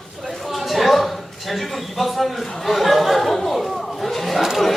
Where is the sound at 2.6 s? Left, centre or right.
Centre.